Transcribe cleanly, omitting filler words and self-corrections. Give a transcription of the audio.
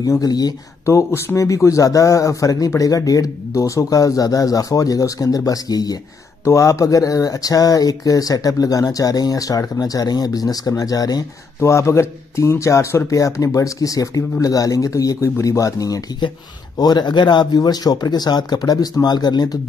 के लिए, तो उसमें भी कोई ज़्यादा फ़र्क नहीं पड़ेगा, 150-200 का ज़्यादा इजाफा हो जाएगा उसके अंदर, बस यही है। तो आप अगर अच्छा एक सेटअप लगाना चाह रहे हैं या स्टार्ट करना चाह रहे हैं या बिज़नेस करना चाह रहे हैं, तो आप अगर 300-400 रुपये अपने बर्ड्स की सेफ्टी पे भी लगा लेंगे तो ये कोई बुरी बात नहीं है, ठीक है। और अगर आप व्यूवर्स चॉपर के साथ कपड़ा भी इस्तेमाल कर लें तो।